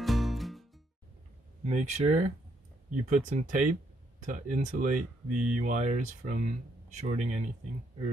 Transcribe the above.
Make sure you put some tape to insulate the wires from shorting anything or